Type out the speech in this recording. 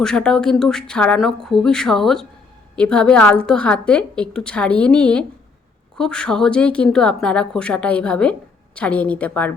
খোসাটাও কিন্তু ছাড়ানো খুবই সহজ। এভাবে আলতো হাতে একটু ছাড়িয়ে নিয়ে খুব সহজেই কিন্তু আপনারা খোসাটা এভাবে ছাড়িয়ে নিতে পারবেন।